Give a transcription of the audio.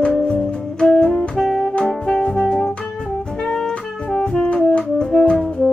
(no speech)